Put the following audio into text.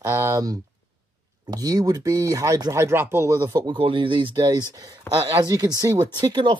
You would be Hydrapple, whatever the fuck we're calling you these days. As you can see, we're ticking off